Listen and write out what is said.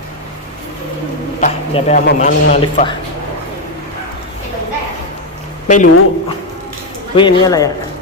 ไปเดี๋ยวไปเอาหมาม่าลงมาดีกว่า ไม่รู้ เฮ้ยอันนี้อะไรอ่ะ